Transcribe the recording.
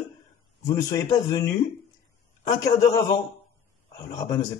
vous ne soyez pas venu un quart d'heure avant. Alors le rabbin n'osait